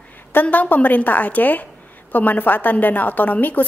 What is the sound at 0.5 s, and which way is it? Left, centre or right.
A woman's voice, left.